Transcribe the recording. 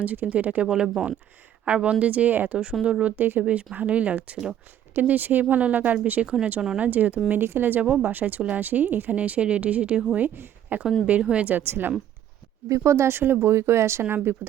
কিন্তু এটাকে বলে বন। আর বন্দে যেয়ে এত সুন্দর রোদ দেখে বেশ ভালোই লাগছিল। কিন্তু সেই ভালো লাগা আর বেশিক্ষণের জন্য না, যেহেতু মেডিকেলে যাব, বাসায় চলে আসি। এখানে এসে রেডি সেডি হয়ে এখন বের হয়ে যাচ্ছিলাম। বিপদ আসলে বই কয়ে আসে না, বিপদ।